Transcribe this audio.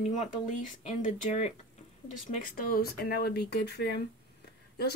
You want the leaves and the dirt. Just mix those and that would be good for them. You also